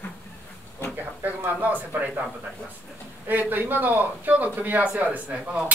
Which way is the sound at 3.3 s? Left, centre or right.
Right.